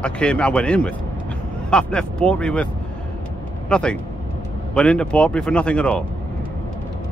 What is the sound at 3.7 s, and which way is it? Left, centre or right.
Speech, centre.